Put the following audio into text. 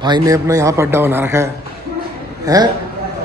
भाई ने अपना यहाँ पर अड्डा बना रखा है?